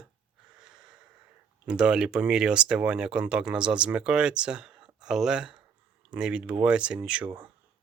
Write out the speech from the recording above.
Далі, по мірі остивання, контакт назад змикається, але не відбувається нічого.